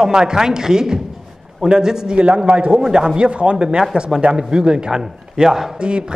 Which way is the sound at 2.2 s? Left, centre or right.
Right.